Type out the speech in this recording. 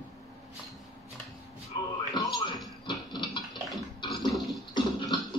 Move it, move it.